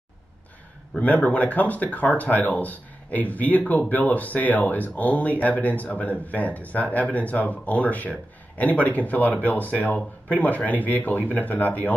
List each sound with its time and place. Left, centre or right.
1.0 s speech: left